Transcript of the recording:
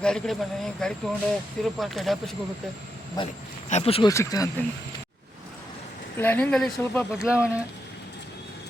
ಗಾಡಿ ಕಡೆ ಬಂದೀನಿ. ಗಾಡಿ ತೊಗೊಂಡು ತಿರು ಪಾರ್ಕ್ ಹೆಡ್ ಆಫೀಸ್ಗೆ ಹೋಗ್ಬೇಕು. ಬರ್ರಿ, ಆಫೀಸ್ಗೆ ಹೋಗಿ ಸಿಗ್ತೇನೆ ಅಂತ ನಿಮ್ಗೆ. ಪ್ಲ್ಯಾನಿಂಗಲ್ಲಿ ಸ್ವಲ್ಪ ಬದಲಾವಣೆ.